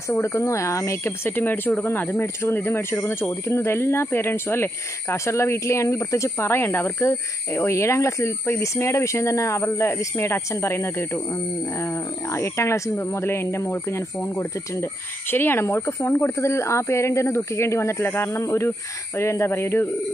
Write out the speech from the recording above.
കൊടുക്കുന്നു, makeup set മേടിച്ചു കൊടുക്കുന്നു, അത് മേടിച്ചു കൊടുക്കുന്നു, ഇത് മേടിച്ചു കൊടുക്കുന്നു. ചോദിക്കുന്നത് എല്ലാ പേരൻസും അല്ലേ? കാശുള്ള വീട്ടിലെ ആണെങ്കിൽ പ്രത്യേകിച്ച് പറയണ്ട. അവർക്ക് ഏഴാം ക്ലാസ്സിൽ ഇപ്പോൾ ഈ വിസ്മയുടെ വിഷയം തന്നെ അവളുടെ വിസ്മയുടെ അച്ഛൻ പറയുന്നത് കേട്ടു, എട്ടാം ക്ലാസ്സിൽ മുതലേ എന്റെ മോൾക്ക് ഞാൻ ഫോൺ കൊടുത്തിട്ടുണ്ട്. ശരിയാണ്, മോൾക്ക് ഫോൺ കൊടുത്തതിൽ ആ പേരൻറ്റിന് ദുഃഖിക്കേണ്ടി വന്നിട്ടില്ല. കാരണം ഒരു ഒരു എന്താ പറയുക, ഒരു